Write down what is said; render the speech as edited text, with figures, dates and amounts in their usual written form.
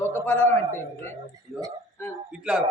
ఒక పలారం అంటే ఏంటిది? ఇట్లా.